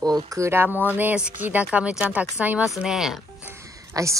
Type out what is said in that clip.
オクラもね、好きなカメちゃんたくさんいますね。はい。